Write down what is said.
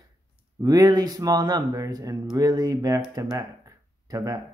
Really small numbers and really back to back to back.